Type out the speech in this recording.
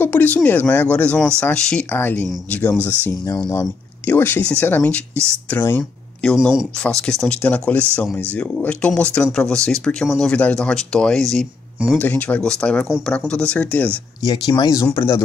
Por isso mesmo, aí agora eles vão lançar She-Alien, digamos assim, né, o nome. Eu achei sinceramente estranho. Eu não faço questão de ter na coleção, mas eu estou mostrando para vocês porque é uma novidade da Hot Toys e muita gente vai gostar e vai comprar com toda certeza. E aqui mais um Predador.